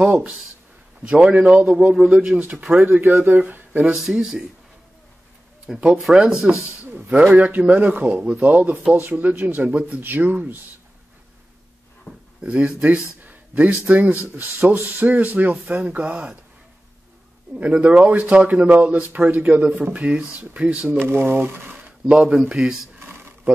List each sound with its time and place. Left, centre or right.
0.0 s speech: right
2.8 s speech: right
5.7 s speech: centre
6.9 s speech: right
9.7 s speech: right
12.4 s speech: right
17.6 s speech: right
21.1 s speech: right
21.7 s a sound: right
22.1 s speech: centre
22.9 s a sound: right